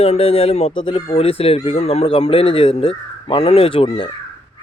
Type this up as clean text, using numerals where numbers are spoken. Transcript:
കണ്ടു കഴിഞ്ഞാൽ മൊത്തത്തിൽ പോലീസിൽ ഏൽപ്പിക്കും. നമ്മൾ കംപ്ലൈൻറ്റ് ചെയ്തിട്ടുണ്ട്. മണ്ണെണ്ണ വെച്ച് വിടുന്നത്.